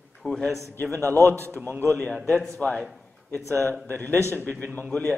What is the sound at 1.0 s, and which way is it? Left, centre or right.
Mantra, left.